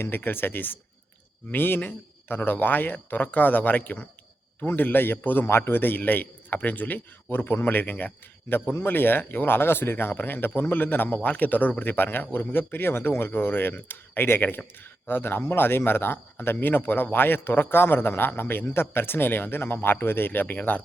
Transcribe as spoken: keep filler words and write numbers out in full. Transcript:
திண்டுக்கல் சதீஷ். மீன் தன்னோட வாயை திறக்காத வரைக்கும் தூண்டில்ல எப்போதும் மாட்டுவதே இல்லை அப்படின்னு சொல்லி ஒரு பொன்மொழி இருக்குங்க. இந்த பொன்மொழியை எவ்வளோ அழகாக சொல்லியிருக்காங்க பாருங்கள். இந்த பொன்மொழிலேருந்து நம்ம வாழ்க்கையை தொடர்புபடுத்தி பாருங்கள், ஒரு மிகப்பெரிய வந்து உங்களுக்கு ஒரு ஐடியா கிடைக்கும். அதாவது நம்மளும் அதே மாதிரி தான் அந்த மீனை போல் வாயை திறக்காமல் இருந்தோம்னா நம்ம எந்த பிரச்சனையிலையும் வந்து நம்ம மாட்டுவதே இல்லை அப்படிங்கிறத அர்த்தம்.